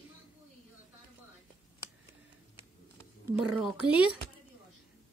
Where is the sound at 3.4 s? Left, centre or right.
Centre.